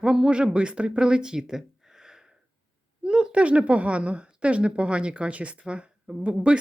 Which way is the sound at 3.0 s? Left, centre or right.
Right.